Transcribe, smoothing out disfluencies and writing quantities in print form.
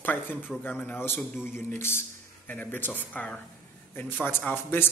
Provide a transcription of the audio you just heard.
Python programming. I also do Unix and a bit of R. In fact, I've